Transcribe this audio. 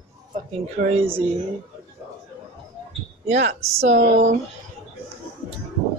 Fucking crazy. Yeah, so.